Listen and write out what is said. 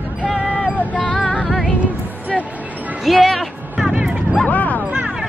Paradise. Yeah. Wow.